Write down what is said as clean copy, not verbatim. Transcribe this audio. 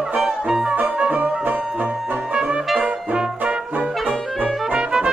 (no speech)